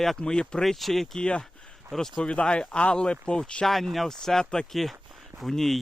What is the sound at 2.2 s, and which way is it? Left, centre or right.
Speech, left.